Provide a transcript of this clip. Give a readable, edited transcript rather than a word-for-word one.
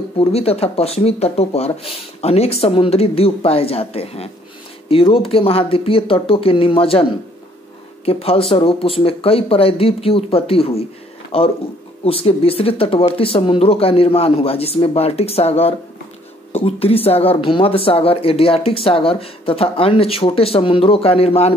पूर्वी तथा पश्चिमी तटों पर अनेक समुद्री द्वीप पाए जाते हैं। यूरोप के महाद्वीपीय तटों के निमज्जन के फलस्वरूप उसमें कई प्रायद्वीप की उत्पत्ति हुई और उसके विस्तृत तटवर्ती समुद्रों का निर्माण हुआ, जिसमें बाल्टिक सागर, उत्तरी सागर, भूमध्य सागर, एड्रियाटिक सागर तथा अन्य छोटे समुद्रों का निर्माण।